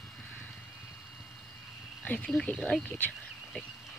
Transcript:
I think they like each other. Wait.